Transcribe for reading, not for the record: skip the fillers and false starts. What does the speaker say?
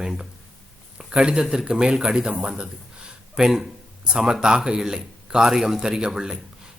வேண்டும். கடிதத்திற்கு மேல் கடிதம் வந்தது. பெண் சமத்தாக இல்லை. காரியம் தெரியவில்லை.